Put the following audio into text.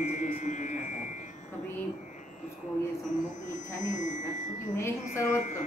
इसमें हो जाता है। कभी उसको ये संभोग की इच्छा नहीं होता, क्योंकि मैं हूँ सर्वत्र।